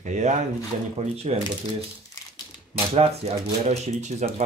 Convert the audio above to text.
Ja nie policzyłem, bo tu jest... Masz rację, Aguero się liczy za dwa